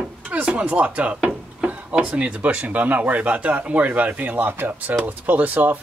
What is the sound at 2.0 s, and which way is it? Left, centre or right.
Speech, right.